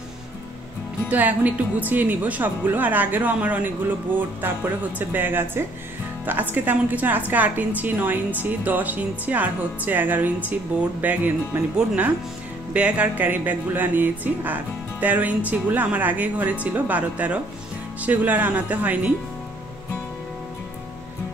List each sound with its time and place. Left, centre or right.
1.0 s speech: right